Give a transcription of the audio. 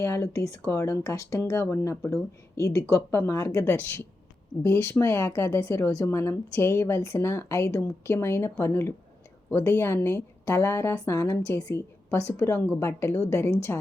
నిర్ణయాలు తీసుకోవడం కష్టంగా ఉన్నప్పుడు ఇది గొప్ప మార్గదర్శి. భీష్మ ఏకాదశి రోజు మనం చేయవలసిన 5 ముఖ్యమైన పనులు. ఉదయాన్నే తలారా స్నానం చేసి పసుపు రంగు బట్టలు ధరించాలి.